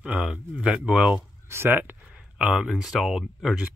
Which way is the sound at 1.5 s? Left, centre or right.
Right.